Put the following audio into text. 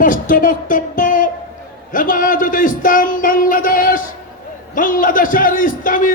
স্পষ্ট বক্তব্য, হেফাজতে ইসলাম বাংলাদেশ, বাংলাদেশের ইসলামী।